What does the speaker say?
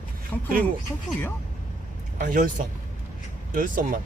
통풍, 그리고 통풍이야? 아, 열선. 열선만.